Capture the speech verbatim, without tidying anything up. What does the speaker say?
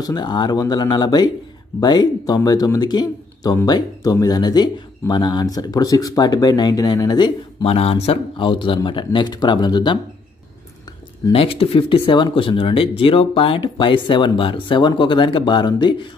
వస్తుంది? ఆరు వందల నలభై బై తొంభై తొమ్మిదికి తొంభై తొమ్మిది అనేది మన ఆన్సర్. ఇప్పుడు six forty by ninety nine అనేది మన ఆన్సర్ అవుతుంది అనమాట. నెక్స్ట్ ప్రాబ్లం చూద్దాం. Next fifty seven question చూడండి. Zero point five seven bar, సెవెన్కి ఒకదానికి బార్ ఉంది.